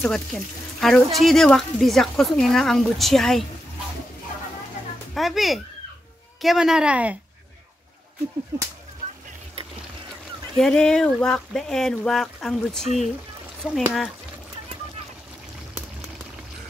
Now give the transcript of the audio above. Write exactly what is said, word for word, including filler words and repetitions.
Sokatken. Aro chide wak bijakko songenga ang buchi hai. भाभी क्या बना रहा है? Yare wak ben wak ang buchi songenga.